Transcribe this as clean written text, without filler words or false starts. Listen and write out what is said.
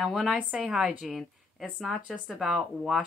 Now, when I say hygiene, it's not just about washing.